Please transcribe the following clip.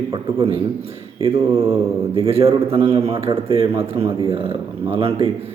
పట్టుకొని ఏదో దిగజారుడుతనంగా మాట్లాడితే మాత్రం అది మాలాంటి.